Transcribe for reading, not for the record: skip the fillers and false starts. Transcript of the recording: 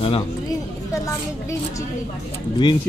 है ना? इसका नाम है green chilli. Green.